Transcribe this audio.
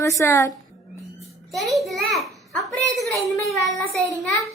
Sir. தெரியுதுல, அப்புறம் எதுக்குடா இந்த மாதிரி வேலைலாம் செய்றீங்க?